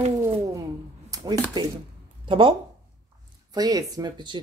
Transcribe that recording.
O espelho, tá bom? Foi esse meu pedido.